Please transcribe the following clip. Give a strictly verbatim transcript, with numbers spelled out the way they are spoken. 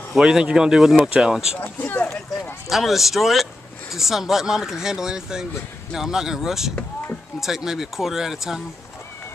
What do you think you're gonna do with the milk challenge? I'm gonna destroy it. Just something Black Mamba can handle anything, but you know, I'm not gonna rush it. I'm gonna take maybe a quarter at a time.